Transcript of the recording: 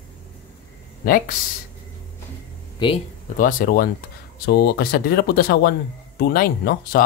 Next. Okay, ito 01. So kasi diri na punta sa 129, no? Sa